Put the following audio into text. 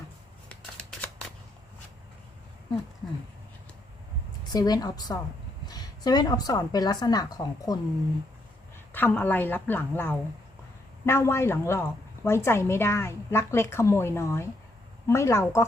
Seven of Swords Seven of Swords เป็นลักษณะของคน ทำอะไรลับหลังเรา หน้าไหว้หลังหลอก ไว้ใจไม่ได้ ลักเล็กขโมยน้อย ไม่เราก็